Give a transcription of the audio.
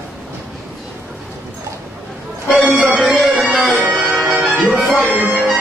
Ladies up in here tonight, you're fighting.